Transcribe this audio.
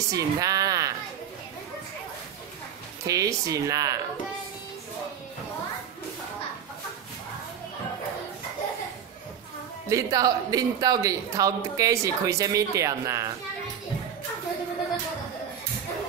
醒他啦，提醒啦。恁兜个头家是开啥物店啦？